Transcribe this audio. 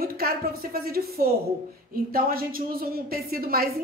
Muito caro para você fazer de forro. Então a gente usa um tecido mais